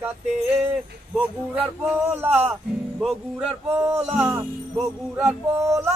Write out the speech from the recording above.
কাতে বগুড়ার পোলা, বগুড়ার পোলা, বগুড়ার পোলা।